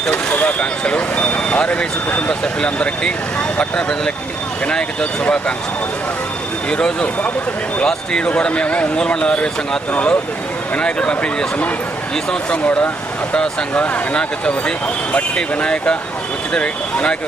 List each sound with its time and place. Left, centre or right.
0.3 s speech: left
2.4 s speech: centre
6.7 s speech: left
12.6 s speech: left